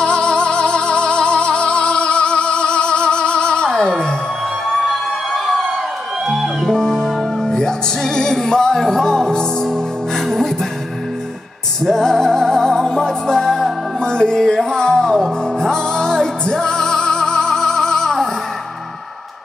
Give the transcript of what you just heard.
Catching my horse and whip, tell my family how I die.